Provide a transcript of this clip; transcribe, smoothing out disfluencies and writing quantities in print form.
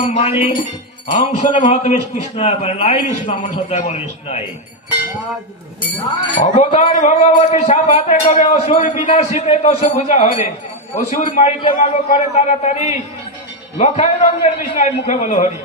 মানি অংশরে মহত বেশ কৃষ্ণ বলে লাই বিষ্ণু এমন শ্রদ্ধায় বলে বিষ্ণু। অবতার ভগবতী সাপ হাতে কবে অসুর বিনাশিতে দশ ভুজা হরে, অসুর মারিতে মাগো করে তাড়াতাড়ি, লখাই রঙের বিষ্ণায় মুখে বলো হরি।